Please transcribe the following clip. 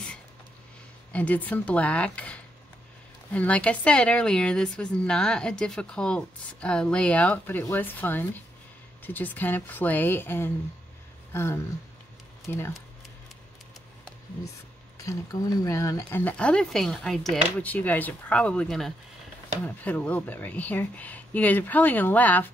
And did some black. And like I said earlier, this was not a difficult layout, but it was fun to just kind of play and, you know, just kind of going around. And the other thing I did, which you guys are probably going to, I'm going to put a little bit right here. You guys are probably going to laugh.